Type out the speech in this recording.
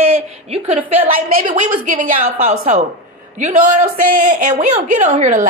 You could have felt like maybe we was giving y'all false hope. You know what I'm saying? And we don't get on here to lie.